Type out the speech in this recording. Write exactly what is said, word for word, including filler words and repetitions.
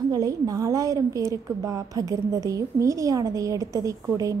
நாலாயிரம் பேருக்கு ப பகிர்ந்ததையும் மீதியானதை எடுத்ததை கூட.